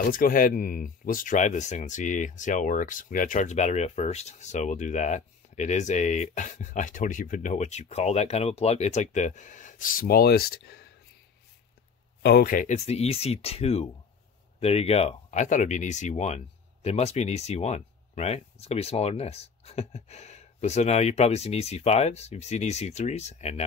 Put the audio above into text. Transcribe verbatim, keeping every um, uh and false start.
Let's go ahead and let's drive this thing and see, see how it works. We gotta charge the battery up first, so we'll do that. It is a, I don't even know what you call that kind of a plug. It's like the smallest. Oh, okay, it's the E C two. There you go. I thought it'd be an E C one. There must be an E C one, right? It's gonna be smaller than this. But so now you've probably seen E C fives, you've seen E C threes, and now